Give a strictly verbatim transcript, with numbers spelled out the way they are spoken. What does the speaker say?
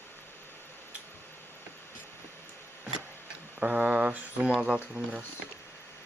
Aa, şu zoom'u azaltalım biraz.